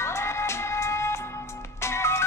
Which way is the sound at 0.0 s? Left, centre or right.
Left.